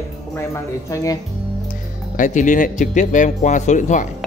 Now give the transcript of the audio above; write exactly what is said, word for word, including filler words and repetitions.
Hôm nay mang đến cho anh em. Đấy, thì liên hệ trực tiếp với em qua số điện thoại.